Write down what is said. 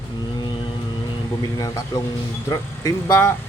Bumili ng tatlong timba.